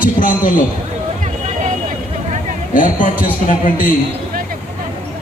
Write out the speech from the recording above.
ప్రాంతంలో ఏర్పాటు చేసుకున్నటువంటి.